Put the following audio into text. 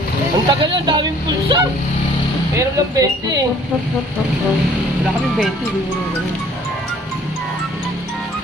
Ang tagal na, daming pulsa. Meron lang 20 eh. Wala kaming 20, hindi mo naman ganun.